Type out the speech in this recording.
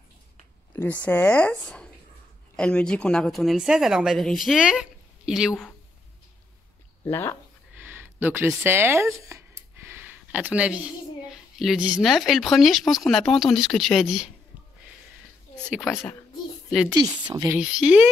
Le 16. Elle me dit qu'on a retourné le 16, alors on va vérifier. Il est où? Là. Donc le 16. À ton avis? Le 19. Et le premier, je pense qu'on n'a pas entendu ce que tu as dit. C'est quoi ça? 10. Le 10. On vérifie.